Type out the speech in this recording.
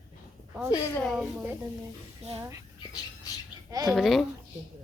তারপরে?